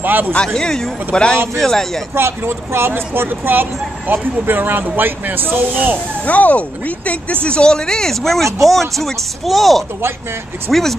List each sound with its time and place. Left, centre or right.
0.0 s speech: right
0.5 s speech: centre
1.6 s speech: centre
2.1 s speech: right
3.2 s speech: right
6.2 s speech: left
7.4 s speech: centre